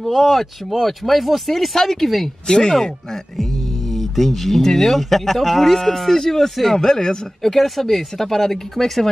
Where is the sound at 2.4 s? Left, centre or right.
Left.